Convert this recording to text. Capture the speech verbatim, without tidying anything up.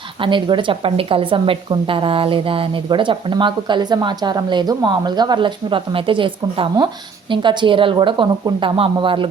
అనేది కూడా చెప్పండి. కలసం పెట్టుకుంటారా లేదా అనేది కూడా చెప్పండి. మాకు కలసం ఆచారం లేదు, మామూలుగా వరలక్ష్మి వ్రతం అయితే చేసుకుంటాము. ఇంకా చీరలు కూడా కొనుక్కుంటాము అమ్మవార్లు.